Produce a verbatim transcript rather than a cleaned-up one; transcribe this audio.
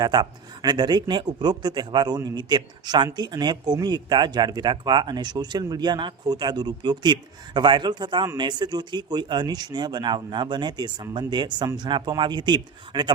હતા અને દરેકને ઉપરોક્ત તહેવારો નિમિત્તે શાંતિ અને કોમી એકતા જાળવી રાખવા અને સોશિયલ મીડિયાના ખોટા દુરુપયોગથી વાયરલ થતા મેસેજોથી કોઈ અનિચ્છનીય બનાવ ન બને તે સંબંધે સમજણ આપવામાં આવી હતી અને.